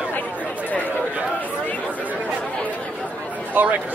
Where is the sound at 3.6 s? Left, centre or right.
Right.